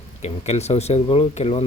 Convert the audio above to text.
Chemicals ಔಷಧಗಳು ಕೆಲವೊಂದು.